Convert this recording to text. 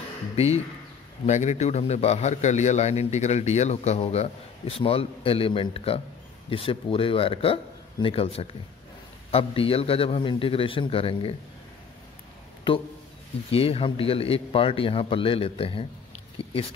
B magnitude हमने बाहर कर लिया, line integral dl का होगा स्मॉल एलिमेंट का, जिससे पूरे वायर का निकल सके। अब dl का जब हम इंटीग्रेशन करेंगे तो ये हम dl एक पार्ट यहाँ पर ले लेते हैं कि इस।